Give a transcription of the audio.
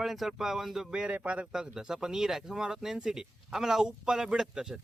ಸ್ವಲ್ಪ ಒಂದು ಬೇರೆ ಪಾತ್ರಕ್ಕೆ ತೆಗ್ದು ಸ್ವಲ್ಪ ನೀರ್ ಹಾಕಿ ಸುಮಾರು ಹೊತ್ತು ನೆನ್ಸಿಡಿ. ಆಮೇಲೆ ಆ ಉಪ್ಪೆಲ್ಲ ಬಿಡುತ್ತೆ ಅಷ್ಟೊತ್ತಿಗೆ.